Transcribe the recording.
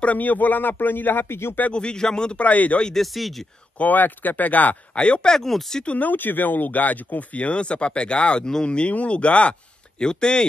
Pra mim, eu vou lá na planilha rapidinho, pego o vídeo e já mando pra ele. Ó, e decide qual é que tu quer pegar. Aí eu pergunto, se tu não tiver um lugar de confiança pra pegar, nenhum lugar, eu tenho.